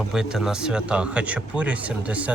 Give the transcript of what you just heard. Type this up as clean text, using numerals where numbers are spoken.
Робити на свята. Хачапурі 70.